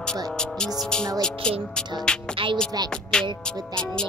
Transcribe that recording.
But you smell like King Tut. I was back there with that.